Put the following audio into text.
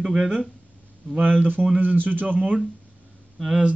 Together while the phone is in switch off mode, as